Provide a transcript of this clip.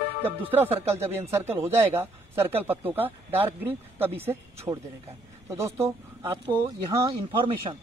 जब दूसरा सर्कल जब एनसर्कल हो जाएगा, सर्कल पत्तों का डार्क ग्रीन, तब इसे छोड़ देने का। तो दोस्तों आपको यह इंफॉर्मेशन।